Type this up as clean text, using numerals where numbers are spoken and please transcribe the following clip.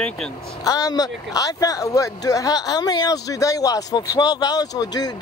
Jenkins. I found how many hours do they last for? 12 hours, or do